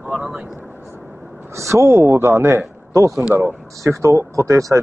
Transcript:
変わらないですよね。そうだね。どうすんだろう。シフト固定したい。